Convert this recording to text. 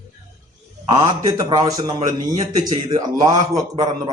ആദ്യത്തെ പ്രാവശ്യം നമ്മൾ നിയ്യത്ത് ചെയ്ത് അല്ലാഹു അക്ബർ എന്ന്.